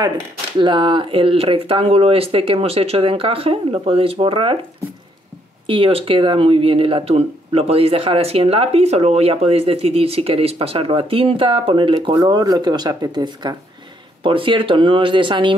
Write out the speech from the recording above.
El rectángulo este que hemos hecho de encaje, lo podéis borrar y os queda muy bien el atún. Lo podéis dejar así en lápiz o luego ya podéis decidir si queréis pasarlo a tinta, ponerle color, lo que os apetezca. Por cierto, no os desaniméis.